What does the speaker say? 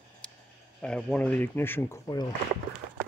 I have one of the ignition coil.